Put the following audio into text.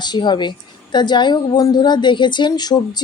হবে। তা যাই হোক বন্ধুরা, দেখেছেন সবজি।